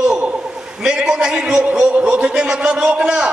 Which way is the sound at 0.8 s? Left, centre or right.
Centre.